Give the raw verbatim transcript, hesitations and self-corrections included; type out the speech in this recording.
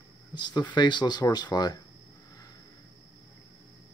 It's the faceless horsefly.